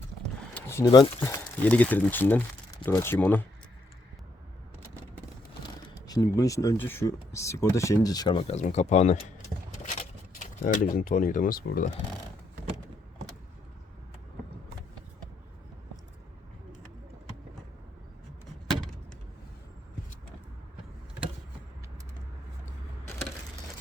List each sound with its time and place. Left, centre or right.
0.5 s speech: centre
5.6 s speech: centre
10.4 s speech: left